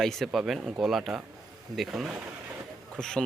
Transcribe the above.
প্রাইসে পাবেন। গলাটা দেখুন খুব সুন্দর।